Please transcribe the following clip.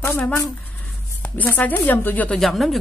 Atau memang bisa saja jam 7 atau jam 6 juga.